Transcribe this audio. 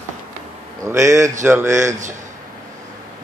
Leđa, leđa.